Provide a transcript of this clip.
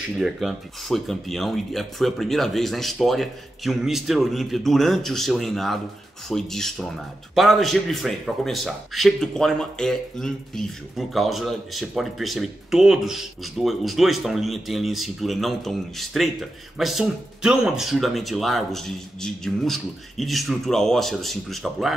Leerkamp foi campeão e foi a primeira vez na história que um Mr. Olympia, durante o seu reinado, foi destronado. Parada shape de frente, para começar. O shape do Coleman é incrível, por causa, você pode perceber, todos os dois estão linha, tem a linha de cintura não tão estreita, mas são tão absurdamente largos de músculo e de estrutura óssea da cintura escapular.